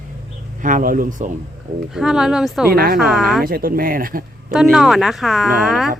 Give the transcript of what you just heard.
500รวมส่งโอ้โห 500รวมส่ง นี่นะ นะคะ หน่อนะไม่ใช่ต้นแม่นะ ต้นหน่อนะคะ หน่อนะครับ